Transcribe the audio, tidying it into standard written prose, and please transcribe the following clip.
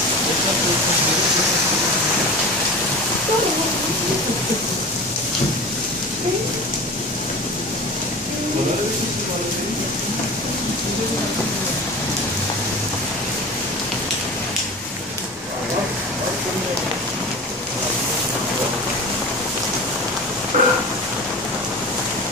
(no speech)